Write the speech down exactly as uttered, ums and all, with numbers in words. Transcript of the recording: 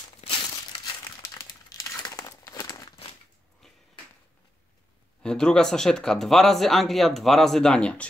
Druga saszetka. Dwa razy Anglia, dwa razy Dania.